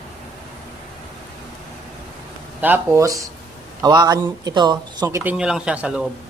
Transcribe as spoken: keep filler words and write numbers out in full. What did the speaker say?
Tapos, hawakan ito, sungkitin nyo lang siya sa loob.